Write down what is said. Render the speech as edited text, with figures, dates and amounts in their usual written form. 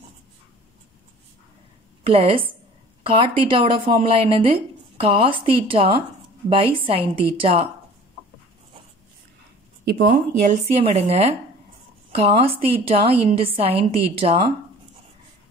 Plus cot தீட்டாவோட formula என்னது? Cos theta by sin theta. இப்போ LCM எடுங்க. Cos theta into sin theta.